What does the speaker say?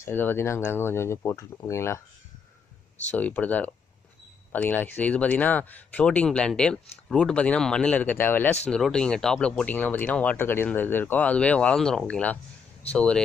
So இதை பார்த்தீங்கன்னா அங்கங்கே கொஞ்சம் கொஞ்சம் போட்டுருணும், ஓகேங்களா? ஸோ இப்படி தான் பார்த்தீங்களா. ஸோ இது பார்த்தீங்கன்னா floating plant. Route பார்த்தீங்கன்னா மண்ணில் இருக்க தேவையில்லை. ஸோ இந்த ரூட்டு நீங்கள் டாப்பில் போட்டிங்கன்னா பார்த்தீங்கன்னா வாட்டர் கடி அந்த இது இருக்கும், அதுவே வளர்ந்துரும், ஓகேங்களா? ஸோ ஒரு